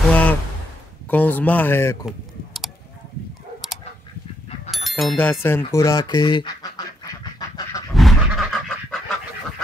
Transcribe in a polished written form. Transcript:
Com os marrecos. Estão descendo por aqui.